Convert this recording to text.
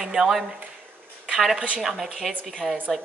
I know I'm kind of pushing it on my kids because like